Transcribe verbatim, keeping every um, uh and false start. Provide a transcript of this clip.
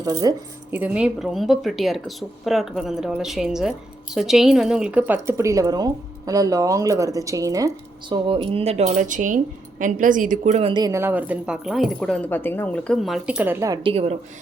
வருது. இதுவுமே ரொம்ப ப்ரிட்டியாக இருக்குது, சூப்பராக இருக்குது பாருங்க அந்த dollar chains. So chain வந்து உங்களுக்கு பத்து படியில் வரும், நல்லா லாங்கில் வருது செயின். ஸோ இந்த dollar chain and plus இது கூட வந்து என்னெல்லாம் வருதுன்னு பார்க்கலாம். இது கூட வந்து பார்த்திங்கன்னா உங்களுக்கு மல்டி கலரில் அட்டிகை வரும்.